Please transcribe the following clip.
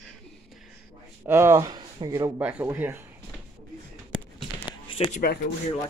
Let me get back over here. Set you back over here like.